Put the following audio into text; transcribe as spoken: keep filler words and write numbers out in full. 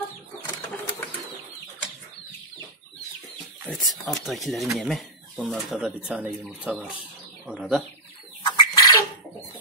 Evet, alttakilerin yemi. Bunlarda da bir tane yumurta var orada.